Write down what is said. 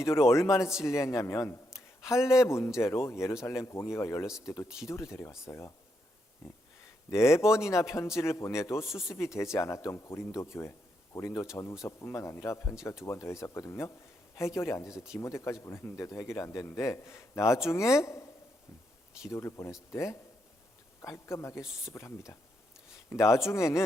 디도를 얼마나 신뢰했냐면 할례 문제로 예루살렘 공회가 열렸을 때도 디도를 데려갔어요. 네 번이나 편지를 보내도 수습이 되지 않았던 고린도 교회, 고린도 전후서뿐만 아니라 편지가 두 번 더 있었거든요. 해결이 안 돼서 디모데까지 보냈는데도 해결이 안 됐는데 나중에 디도를 보냈을 때 깔끔하게 수습을 합니다. 나중에는.